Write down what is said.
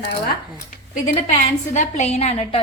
ഉണ്ടാവുക. അപ്പൊ ഇതിന്റെ പാൻസ് ഇതാ പ്ലെയിൻ ആണ് കേട്ടോ.